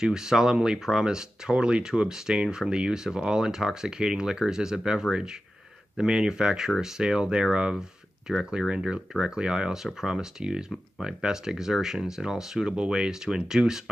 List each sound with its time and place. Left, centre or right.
0.0 s speech: centre